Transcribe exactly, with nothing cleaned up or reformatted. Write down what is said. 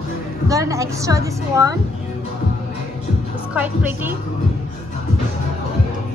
Got an extra this one. It's quite pretty.